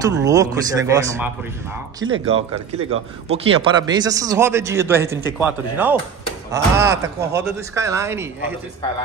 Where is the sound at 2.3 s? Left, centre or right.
Centre.